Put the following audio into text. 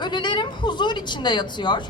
Ölülerim huzur içinde yatıyor.